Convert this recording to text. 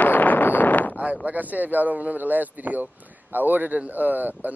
Like I said, if y'all don't remember the last video, I ordered a